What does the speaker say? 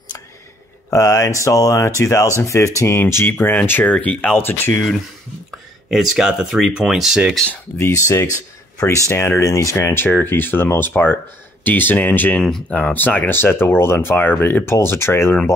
I installed on a 2015 Jeep Grand Cherokee Altitude. It's got the 3.6 V6, pretty standard in these Grand Cherokees for the most part. Decent engine. It's not going to set the world on fire, but it pulls a trailer and